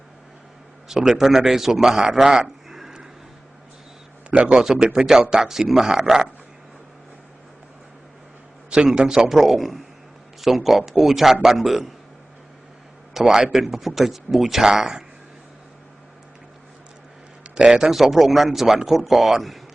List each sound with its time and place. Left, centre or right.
0.9 s a man's voice: centre
2.6 s a sound: centre
4.3 s a man's voice: right
4.6 s speech: centre
8.7 s a man's voice: centre
13.1 s speech: centre
17.4 s a man's voice: right
17.9 s a man's voice: centre